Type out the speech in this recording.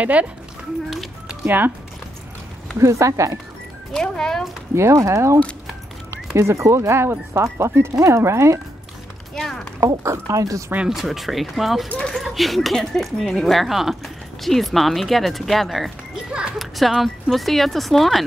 I did? Mm-hmm. Yeah? Who's that guy? Yoo-hoo. Yoo-hoo. He's a cool guy with a soft, fluffy tail, right? Yeah. Oh, I just ran into a tree. Well, you can't take me anywhere, huh? Jeez, Mommy, get it together. So, we'll see you at the salon.